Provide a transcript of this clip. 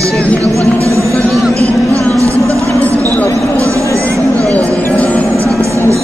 At 138 pounds with a final score of 4-0 from Texas.